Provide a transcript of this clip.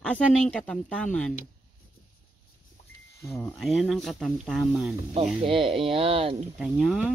Asan na yung katamtaman? Oh, ayan ang katamtaman. Ayan. Okay, ayan. Kita nyo?